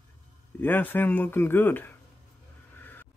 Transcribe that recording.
Yeah, I think I'm looking good.